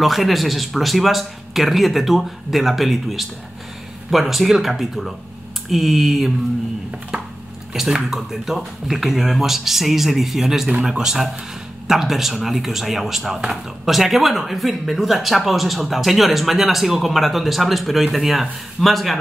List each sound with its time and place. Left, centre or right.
0.0 s speech: centre
7.7 s speech: centre